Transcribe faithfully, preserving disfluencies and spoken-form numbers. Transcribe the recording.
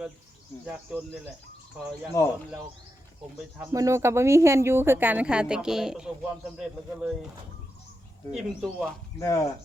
ยากจนนี่แหละ พอยากจนแล้วผมไปทำ มนูกับบ่มีเฮือนอยู่คือกันค่ะตะกี้ ประสบความสำเร็จแล้วก็เลย อิ่มตัว เนอะ